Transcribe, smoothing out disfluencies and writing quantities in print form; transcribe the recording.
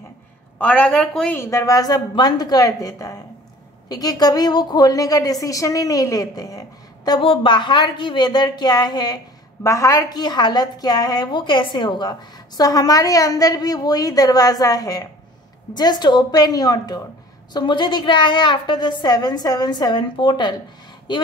और अगर कोई दरवाज़ा बंद कर देता है, ठीक है, कभी वो खोलने का डिसीजन ही नहीं लेते हैं, तब वो बाहर की वेदर क्या है, बाहर की हालत क्या है, वो कैसे होगा। सो हमारे अंदर भी वही दरवाज़ा है, just open your door. So मुझे दिख रहा है after the 777 portal.